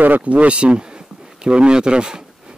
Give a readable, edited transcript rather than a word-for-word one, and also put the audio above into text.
48 километров.